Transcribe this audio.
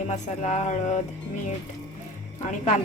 मसाला, हळद, मीठ आणि कांदा.